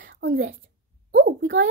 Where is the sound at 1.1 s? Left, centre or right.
Right.